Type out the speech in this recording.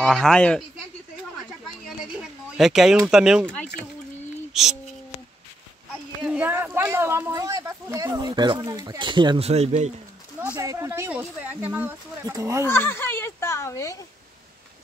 Ajá. Vicente, usted dijo Ahuachapán y yo le dije no. Es que hay un también. Ay, qué bonito. Mira, ¿cuándo vamos a ir? Pero aquí ya no se ve. No, de cultivos. Han quemado basura. Ahí está, ve.